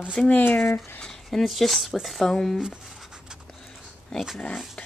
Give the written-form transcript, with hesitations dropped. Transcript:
Thing there, and it's just with foam like that.